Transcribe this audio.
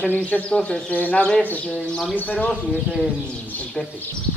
En insectos, es en aves, es en mamíferos y es en peces.